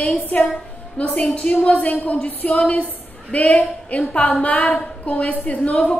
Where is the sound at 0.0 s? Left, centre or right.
Left.